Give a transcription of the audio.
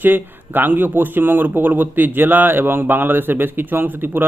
গাঙ্গেয় পশ্চিমবঙ্গের উপকূলবর্তী জেলা এবং বাংলাদেশের বেশ কিছু অংশ, ত্রিপুরা।